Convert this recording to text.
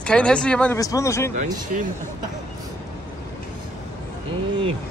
Kein hässlicher Mann, du bist wunderschön. Dankeschön.